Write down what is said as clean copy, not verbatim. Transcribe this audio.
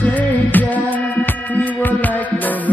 Stranger, we were like.